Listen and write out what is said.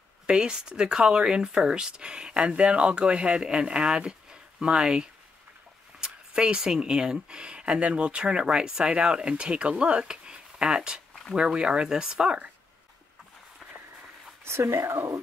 Baste the collar in first, and then I'll go ahead and add my facing in, and then we'll turn it right side out and take a look at where we are thus far. So now